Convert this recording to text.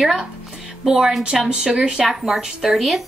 Syrup, born Chum Sugar Shack, March 30th.